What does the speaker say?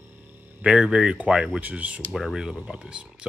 Very, very quiet, which is what I really love about this.